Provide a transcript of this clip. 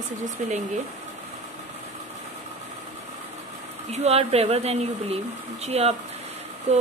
Messages भी लेंगे। You are braver than you believe. जी आपको।